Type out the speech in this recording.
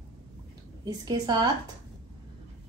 इसके साथ।